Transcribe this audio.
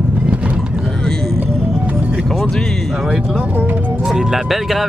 Conduit! Ça va être long! C'est de la belle gravette.